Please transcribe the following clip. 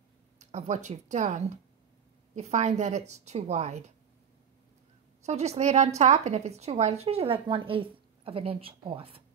of what you've done, you find that it's too wide. So just lay it on top, and if it's too wide, it's usually like 1/8 of an inch off.